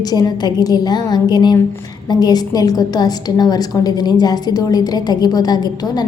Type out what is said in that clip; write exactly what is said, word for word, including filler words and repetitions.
ಏನು ತೆಗಿಲಿಲ್ಲ, ಹಂಗೇನೆ ನನಗೆ ಎಷ್ಟು ನಿಲ್ಕುತ್ತೋ ಅಷ್ಟನ್ನು ಒರೆಸ್ಕೊಂಡಿದ್ದೀನಿ. ಜಾಸ್ತಿ ಧೂಳಿದ್ರೆ ತೆಗಿಬೋದಾಗಿತ್ತು. ನಾನು.